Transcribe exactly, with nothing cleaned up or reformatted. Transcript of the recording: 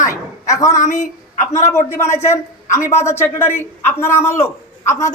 এখন আমি আপনারা ভর্তি বানাইছেন, আমি বাজার সেক্রেটারি, আপনারা আমার লোক, আপনাদের।